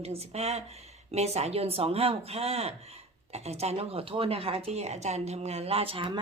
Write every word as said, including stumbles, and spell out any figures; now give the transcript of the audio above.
ถึง สิบห้า เมษายน สองห้าหกห้า อาจารย์ต้องขอโทษนะคะ ที่อาจารย์ทำงานล่าช้ามาก